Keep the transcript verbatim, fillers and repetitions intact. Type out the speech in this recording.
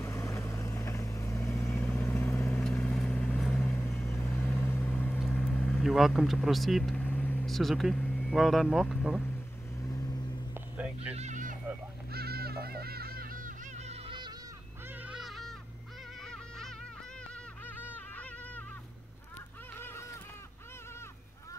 You're welcome to proceed, Suzuki. Well done, Mark. Over. Thank you. Over.